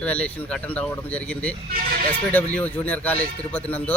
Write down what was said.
వాల్యుయేషన్కి attend అవ్వడం జరిగింది. SPW junior college Tirupati నందు.